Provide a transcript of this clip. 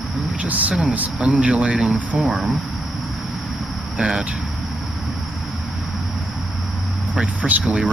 And you just sit in this undulating form that quite friskily